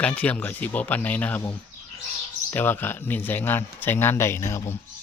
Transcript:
การเชื่อมก็สิบ่ปานใดนะครับผม แต่ว่าก็เน้นใช้งานใช้งานได้นะครับผม